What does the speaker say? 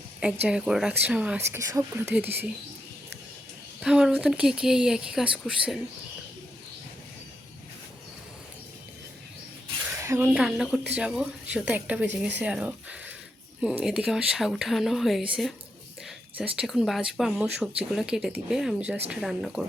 এক জায়গায় করে রাখছিলাম, আজকে সবগুলো ধুয়ে দিছি। আমার মতন কে কে এই একই কাজ করছেন? এখন রান্না করতে যাব, যেহেতু 1টা বেজে গেছে। আরও এদিকে আমার শাক উঠানো হয়ে গেছে, জাস্ট এখন বাজবো। আম্মু সবজিগুলো কেটে দিবে, আমি জাস্ট রান্না করব।